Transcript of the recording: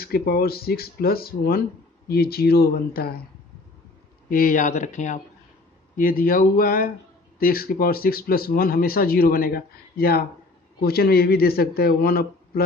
के power 6 plus 1 ये 0 बनता है, ये याद रखें आप। ये दिया हुआ है तो x के पावर 6 प्लस 1 हमेशा 0 बनेगा, या क्वेश्चन में ये भी दे सकता है 1।